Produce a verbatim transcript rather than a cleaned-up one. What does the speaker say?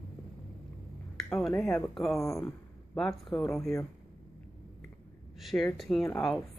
Oh, and they have a um, box code on here. Share ten off.